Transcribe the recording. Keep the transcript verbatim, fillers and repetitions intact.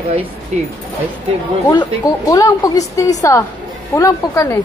Ice tea. Ice tea, burger stick. Kul- ku- kulang pag isti isa. Kulang po kani.